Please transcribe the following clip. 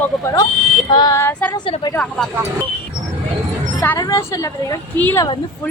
போக போகிறோம். சரவணா ஸ்டோரில் போயிட்டு வாங்க பார்க்கலாம். சரவணா ஸ்டோரில் பார்த்தீங்கன்னா கீழே வந்து ஃபுல்.